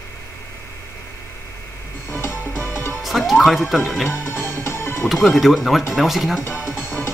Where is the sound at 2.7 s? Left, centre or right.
Left.